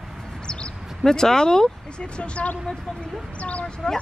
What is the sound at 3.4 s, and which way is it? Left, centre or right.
Dog, left.